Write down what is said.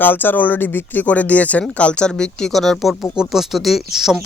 Culture already বিক্রি করে দিয়েছেন। কালচার বিক্রি করার পর পুকুর প্রস্তুতি।